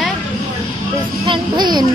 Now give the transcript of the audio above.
This canteen.